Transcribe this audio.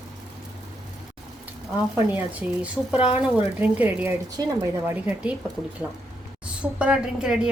Of பண்ணியாச்சு. சூப்பரான ஒரு ட்ரிங்க் ரெடி ஆகிடுச்சு. நம்ம இதை வடிகட்டி இப்போ குடிக்கலாம். சூப்பராக ட்ரிங்க் ரெடி.